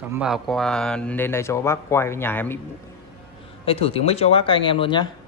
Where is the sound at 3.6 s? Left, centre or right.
Centre.